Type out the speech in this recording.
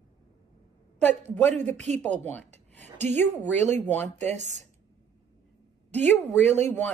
But what do the people want? Do you really want this? Do you really want